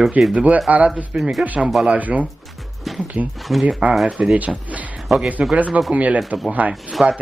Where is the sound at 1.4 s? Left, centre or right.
Right.